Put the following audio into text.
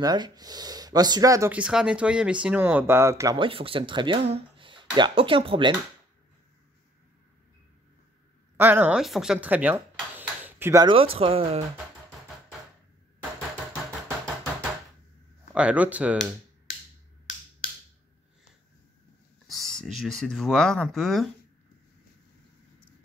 Bah, celui-là, donc il sera nettoyé, mais sinon, bah, clairement, il fonctionne très bien, hein. Il n'y a aucun problème. Ah non, il fonctionne très bien. Puis bah l'autre... Ouais, l'autre... Je vais essayer de voir un peu.